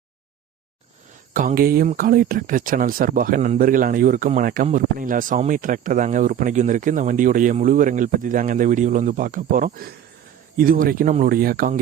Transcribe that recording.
காங்கேயம் காலை tractor channel சார்பாக நண்பர்கள் அனைவருக்கும் வணக்கம். விற்பனையில் சாமி டிராக்டர் தாங்க விற்பனைக்கு வந்திருக்கு. இந்த வண்டியுடைய முழு விவரங்கள் பற்றி தாங்க இந்த வீடியோவில் வந்து பார்க்க போகிறோம். இது வரைக்கும் நம்மளுடைய